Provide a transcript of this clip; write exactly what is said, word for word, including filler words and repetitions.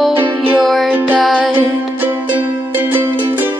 You're dead.